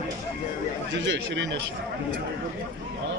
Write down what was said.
22 20.